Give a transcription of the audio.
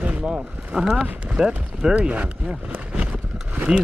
10 months. Uh-huh. That's very young, yeah. These